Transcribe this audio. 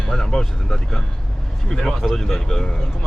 많이 안 밟으셔도 된다니까. 힘이 그만큼 받아진다니까.